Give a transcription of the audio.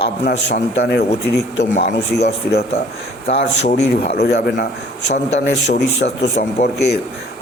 আপনার সন্তানের অতিরিক্ত মানসিক অস্থিরতা, তার শরীর ভালো যাবে না। সন্তানের শরীর স্বাস্থ্য সম্পর্কে।